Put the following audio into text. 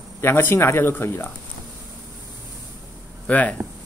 两个氢拿掉就可以了，对不对？